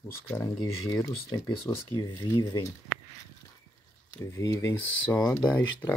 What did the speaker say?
Os caranguejeiros, tem pessoas que vivem só da